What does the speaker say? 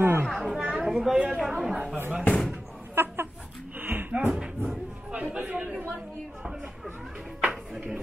Pababa yata ito. No?